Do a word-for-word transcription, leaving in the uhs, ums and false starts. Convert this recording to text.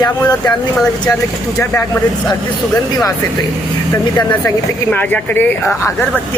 त्यामुळं त्यांनी मला विचारलं की तुझ्या बॅगमध्ये अगदी सुगंधी वास येतोय. तर मी त्यांना सांगितलं की माझ्याकडे अ, अगरबत्ती.